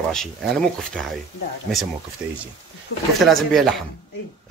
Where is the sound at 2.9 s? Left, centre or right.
Left.